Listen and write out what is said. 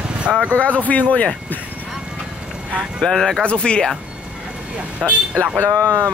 À, có cá rô phi ngô nhỉ? Là cá rô phi đấy ạ? À, lọc cho.